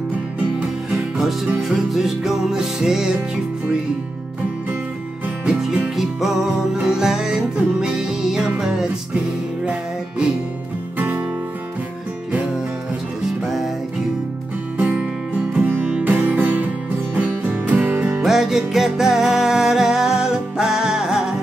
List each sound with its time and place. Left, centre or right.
0.8 s music: centre
5.4 s music: centre
11.0 s music: right
15.6 s music: right
18.2 s music: centre